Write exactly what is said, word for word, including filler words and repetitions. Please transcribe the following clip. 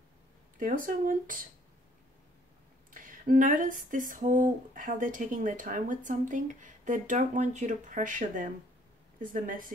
They also want... Notice this whole, how they're taking their time with something. They don't want you to pressure them, is the message.